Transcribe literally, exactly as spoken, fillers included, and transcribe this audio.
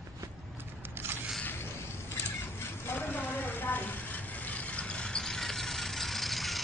老板叫我来我家里。